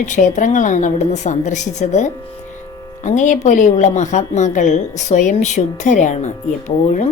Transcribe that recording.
ക്ഷേത്രങ്ങളാണ് അവിടുന്ന് സന്ദർശിച്ചത്. അങ്ങയെപ്പോലെയുള്ള മഹാത്മാക്കൾ സ്വയം ശുദ്ധരാണ്, എപ്പോഴും.